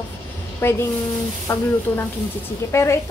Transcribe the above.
Pwedeng pagluluto ng kimchi jjigae. Pero ito,